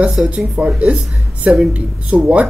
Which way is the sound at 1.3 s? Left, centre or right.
Right.